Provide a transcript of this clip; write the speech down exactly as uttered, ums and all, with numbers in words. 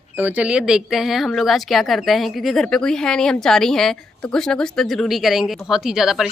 तो चलिए देखते हैं हम लोग आज क्या करते हैं, क्योंकि घर पे कोई है नहीं, हम चार ही हैं, तो कुछ ना कुछ तो ज़रूरी करेंगे। बहुत ही ज़्यादा परेशान।